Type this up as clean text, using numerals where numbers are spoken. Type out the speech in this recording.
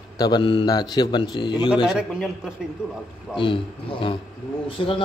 Ta ban na chief ban you direct ban ïon press meet tu la.